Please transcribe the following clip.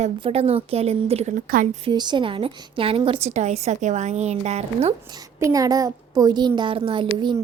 എവിടെ നോക്കിയാലും എന്തെടുക്കണം കൺഫ്യൂഷനാണ്. ഞാനും കുറച്ച് ടോയ്സൊക്കെ വാങ്ങിയിട്ടുണ്ടായിരുന്നു. പിന്നെ അവിടെ പൊരി ഉണ്ടായിരുന്നു, അലുവ.